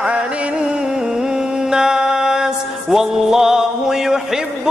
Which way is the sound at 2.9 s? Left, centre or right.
Centre.